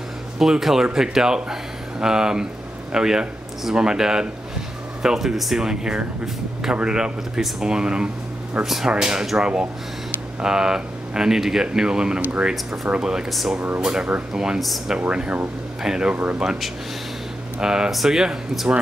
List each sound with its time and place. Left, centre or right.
0.4 s speech: centre
12.2 s speech: right
13.3 s speech: centre
17.6 s speech: centre